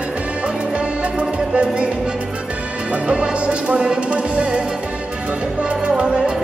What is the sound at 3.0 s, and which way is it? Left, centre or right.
Music, right.